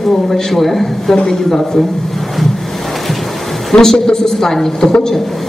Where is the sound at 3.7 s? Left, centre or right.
Centre.